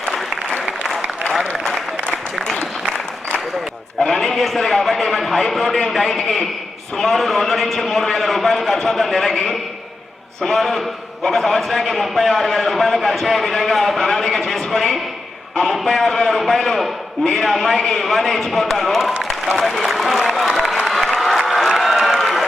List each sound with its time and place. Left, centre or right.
1.3 s applause: centre
4.2 s a man's voice: centre
14.0 s a man's voice: centre
17.2 s a man's voice: centre
20.8 s applause: centre